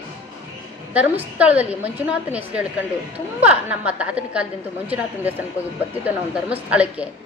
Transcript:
ಧರ್ಮಸ್ಥಳದಲ್ಲಿ ಮಂಜುನಾಥನ ಹೆಸರು ಹೇಳ್ಕೊಂಡು ತುಂಬ ನಮ್ಮ ತಾತನ ಕಾಲದಿಂದ ಮಂಜುನಾಥನ ದೇವಸ್ಥಾನಕ್ಕೆ ಹೋಗಿ ಬರ್ತಿದ್ದೋ ನಾವು ಧರ್ಮಸ್ಥಳಕ್ಕೆ.